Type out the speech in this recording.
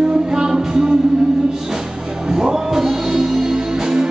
Chicago blues. Oh.